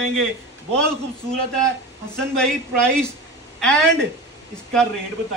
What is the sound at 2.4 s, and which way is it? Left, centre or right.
A man's voice, centre.